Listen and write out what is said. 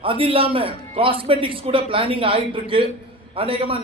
அது இல்லாமல் காஸ்மெட்டிக்ஸ் கூட பிளானிங் ஆகிட்டு இருக்கு. அநேகமாக.